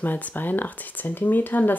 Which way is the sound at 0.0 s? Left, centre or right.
Left.